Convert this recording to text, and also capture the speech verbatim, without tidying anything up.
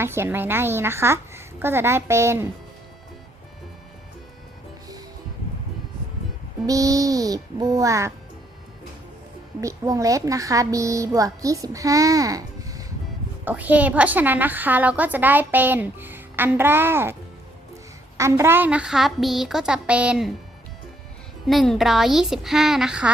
เขียนใหม่หน้านี้นะคะ ก็จะได้เป็น b บวก b วงเล็บนะคะ b บวก ยี่สิบห้า โอเค เพราะฉะนั้นนะคะเราก็จะได้เป็นอันแรก อันแรกนะคะ b ก็จะเป็น หนึ่งร้อยยี่สิบห้า นะคะ